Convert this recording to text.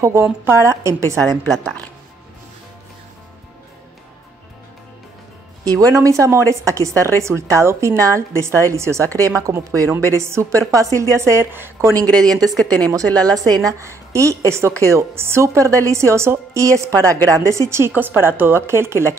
Fogón para empezar a emplatar. Y bueno, mis amores, aquí está el resultado final de esta deliciosa crema. Como pudieron ver, es súper fácil de hacer con ingredientes que tenemos en la alacena y esto quedó súper delicioso y es para grandes y chicos, para todo aquel que la